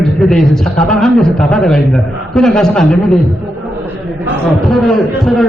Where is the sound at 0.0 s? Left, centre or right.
Centre.